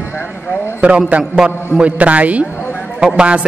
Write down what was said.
ព្រមទាំងបុត្រមួយត្រៃឧបាសិ។